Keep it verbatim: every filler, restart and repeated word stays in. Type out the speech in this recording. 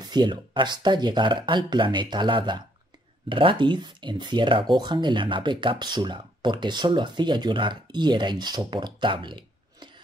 Cielo hasta llegar al planeta Lada. Raditz encierra a Gohan en la nave cápsula porque solo hacía llorar y era insoportable.